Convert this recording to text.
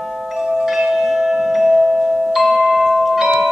(no speech)